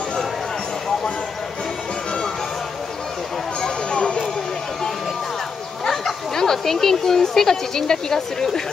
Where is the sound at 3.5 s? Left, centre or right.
Left.